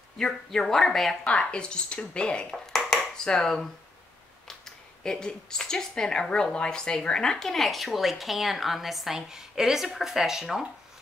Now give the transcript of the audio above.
Your water bath pot is just too big. So it's just been a real lifesaver. And I can actually can on this thing. It is a professional.